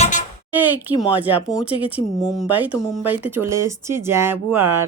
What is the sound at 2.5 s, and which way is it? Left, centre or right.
Speech, centre.